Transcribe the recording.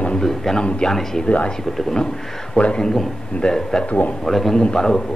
வந்து தினமும் தியானம் செய்து ஆசி பெற்றுக்கணும். உலகெங்கும் இந்த தத்துவம் உலகெங்கும் பரவ.